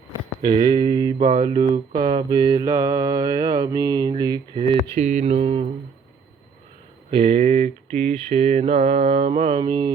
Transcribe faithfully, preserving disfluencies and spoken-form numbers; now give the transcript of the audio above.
এই বালুকা বেলায় আমি লিখেছিনু একটি সে নাম আমি।